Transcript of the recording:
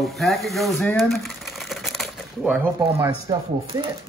Packet goes in. Ooh, I hope all my stuff will fit.